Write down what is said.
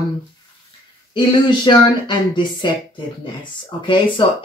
Illusion and deceptiveness. Okay, so